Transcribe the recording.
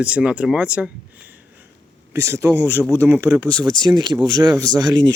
Ціна триматися. Після того вже будемо переписувати цінники, бо вже взагалі нічого.